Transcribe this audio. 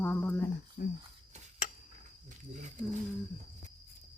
หอมบ่แม่ อืม